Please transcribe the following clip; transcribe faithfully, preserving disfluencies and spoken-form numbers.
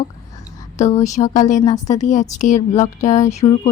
তো সকালে নাস্তা দিয়ে আজকের ব্লগটা শুরু।